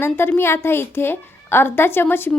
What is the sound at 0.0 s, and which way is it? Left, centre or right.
A woman's voice, left.